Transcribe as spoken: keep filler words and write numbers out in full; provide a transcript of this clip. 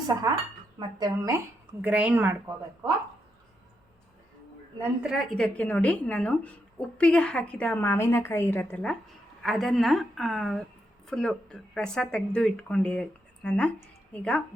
ಸಹ ಮತ್ತೆ ಒಮ್ಮೆ ಗ್ರೈಂಡ್ ಮಾಡ್ಕೋಬೇಕು. ನಂತರ ಇದಕ್ಕೆ ನೋಡಿ, ನಾನು ಉಪ್ಪಿಗೆ ಹಾಕಿದ ಮಾವಿನಕಾಯಿ ಇರುತ್ತಲ್ಲ, ಅದನ್ನು ಫುಲ್ಲು ರಸ ತೆಗೆದು ಇಟ್ಕೊಂಡಿದ್ದನ್ನು ಈಗ.